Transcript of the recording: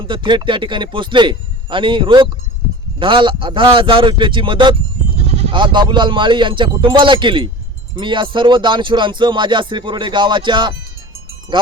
थेट त्या ठिकाणी पोचले आणि रोख 10,000 रुपयाची मदत आज बाबूलाल माळी यांच्या कुटुंबाला केली. मी या सर्व दानशूरांचं माझ्या श्रीपुरवडे गावाच्या.